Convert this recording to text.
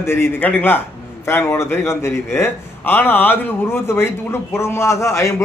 தெரியுது, கேட்டுங்களா? ஃபேன் ஓட தெரியும், எல்லாம் தெரியுது. ஆனால் ஆவியில் உருவத்தை வைத்து கொண்டு புறமாக.